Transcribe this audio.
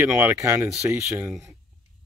Getting a lot of condensation.